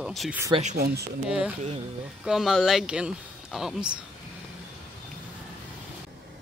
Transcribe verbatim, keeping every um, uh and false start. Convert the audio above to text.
Two fresh ones and one Yeah. up here as well. Go on my leg and arms.